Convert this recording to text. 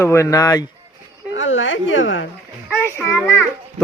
বোন নাই। আল্লাহ, কি আবার?